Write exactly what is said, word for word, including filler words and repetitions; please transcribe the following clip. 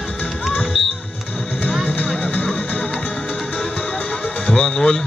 Два ноль.